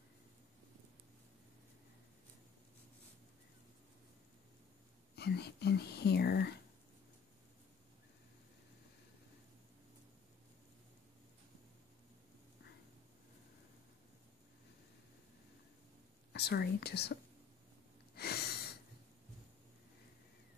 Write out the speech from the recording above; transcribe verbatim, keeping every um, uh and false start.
In, in here. Sorry, just...